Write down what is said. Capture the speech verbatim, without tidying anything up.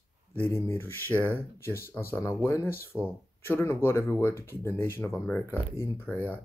leading me to share just as an awareness for children of God everywhere to keep the nation of America in prayer.